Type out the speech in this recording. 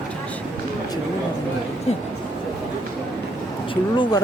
졸로 가라는 얘기지? 졸로 가라.